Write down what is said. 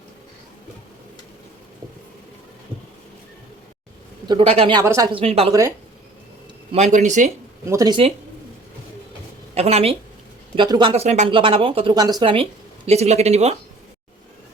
তো ডোটাকে আমি আবার 4-5 মিনিট ভালো করে ময়ান করে নিছি, মথে নিছি। এখন আমি যতটুকু আন্দাজ করে আমি বানগুলো বানাবো ততটুকু আন্দাজ করে আমি লেচিগুলো কেটে নিব।